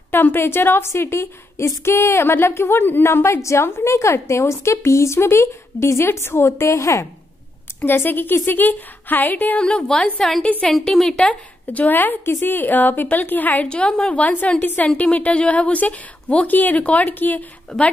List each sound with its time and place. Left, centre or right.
0.1 s a woman's voice: left
3.9 s speech: left
7.8 s a woman's voice: left
10.2 s a woman's voice: centre
11.2 s a woman's voice: left
13.7 s speech: centre; by 17.5 s left
17.6 s a woman's voice: left